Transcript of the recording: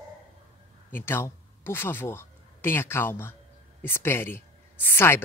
Então, por favor, tenha calma, espere, saiba.